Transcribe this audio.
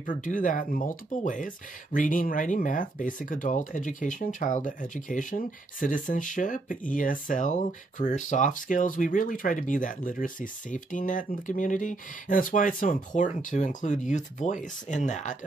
Do that in multiple ways: reading, writing, math, basic adult education, child education, citizenship, ESL, career soft skills. We really try to be that literacy safety net in the community. And that's why it's so important to include youth voice in that.